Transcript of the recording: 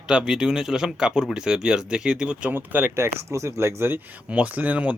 একটা ভিডিও নিয়ে চলে আসলাম কাপড় বিডি থেকে। ভিউয়ার্স, দেখিয়ে দিব চমৎকার একটা এক্সক্লুসিভ লাক্সারি মসলিনের মধ্যে।